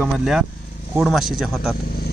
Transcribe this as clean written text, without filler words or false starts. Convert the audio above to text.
मधल्या खोडमाशीच्या होतात.